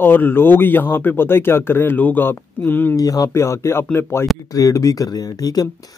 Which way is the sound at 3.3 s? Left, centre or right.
Left.